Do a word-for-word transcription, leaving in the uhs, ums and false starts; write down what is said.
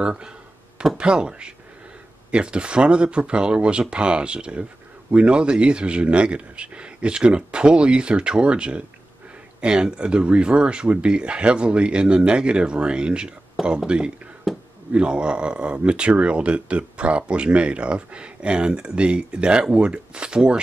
Propellers. If the front of the propeller was a positive, we know the ethers are negatives. It's gonna pull ether towards it, and the reverse would be heavily in the negative range of the you know, uh, uh, material that the prop was made of, and the that would force